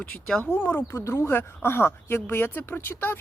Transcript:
Почуття гумору. По-друге, ага, якби я це прочитав,